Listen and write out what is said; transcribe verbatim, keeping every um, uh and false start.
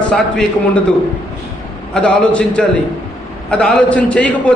సాత్వికం ఉండదు. అది ఆలోచించాలి. అది ఆలోచన చేయకపోతే.